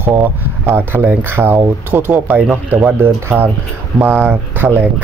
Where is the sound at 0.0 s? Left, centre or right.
Right.